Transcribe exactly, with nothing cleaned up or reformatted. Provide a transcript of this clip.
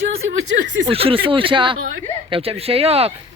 Uçurursa uçurursa uçağa. Yapacak bir şey yok.